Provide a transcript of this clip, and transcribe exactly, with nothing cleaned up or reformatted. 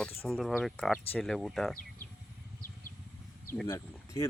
কত সুন্দরভাবে কাটছে লেবুটা। খেয়ে।